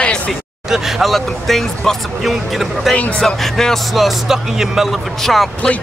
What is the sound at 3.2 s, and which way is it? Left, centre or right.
Speech, centre.